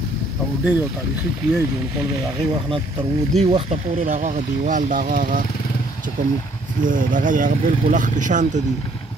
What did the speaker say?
او ډېر یو تاریخي کوی یې جوړ کړ دی. د هغې وخت نه تر دې وخته پورې د هغه دیوال، د هغه چې کوم دغه دی، هغه بالکل اخ کې شان ته دي.